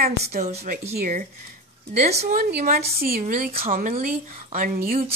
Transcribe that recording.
Stoves right here. This one you might see really commonly on YouTube.